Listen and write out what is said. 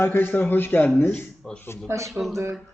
Arkadaşlar hoş geldiniz. Hoş bulduk. Hoş bulduk.